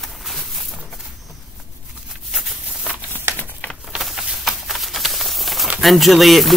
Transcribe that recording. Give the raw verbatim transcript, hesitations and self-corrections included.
And Julie.